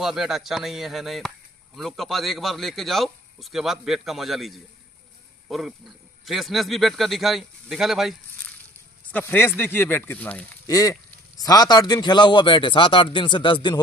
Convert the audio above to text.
हुआ बैट अच्छा नहीं है, नहीं। हम लोग का पास एक बार लेके जाओ, उसके बाद बैट का मजा लीजिए। और फ्रेशनेस भी बैट का दिखा ले भाई, इसका फ्रेश देखिए बैट कितना है। ये 7-8 दिन खेला हुआ बैट है, 7-8 दिन से 10 दिन हो।